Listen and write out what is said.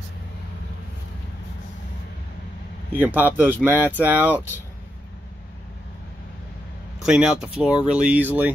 You can pop those mats out, clean out the floor really easily.